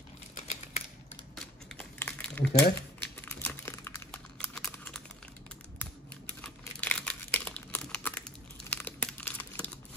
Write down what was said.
Okay.